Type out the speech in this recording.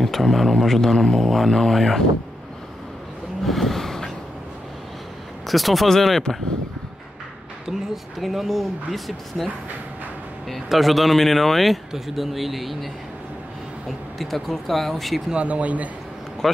Pintor Maromba ajudando o anão aí, ó. O que vocês estão fazendo aí, pai? Estamos treinando bíceps, né? Tá ajudando o meninão aí? Tô ajudando ele aí, né? Vamos tentar colocar o shape no anão aí, né? Qual a